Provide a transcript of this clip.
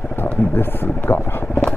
たんですが。